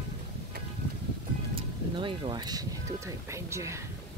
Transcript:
No i właśnie, tutaj będzie.